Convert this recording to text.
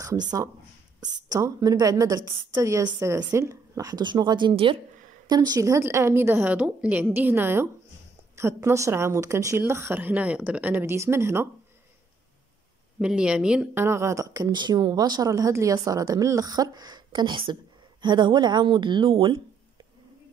5 6. من بعد ما درت 6 ديال السلاسل، لاحظوا شنو غادي ندير. كنمشي لهاد الأعمدة هادو اللي عندي هنايا، هاد 12 عمود، كنمشي للآخر هنايا. دابا أنا بديت من هنا من اليمين، أنا غادا كنمشي مباشرة لهاد اليسار هذا من الآخر، كنحسب هذا هو العمود الأول.